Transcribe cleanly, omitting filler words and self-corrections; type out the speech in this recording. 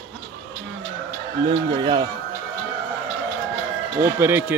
Lângă ea o pereche.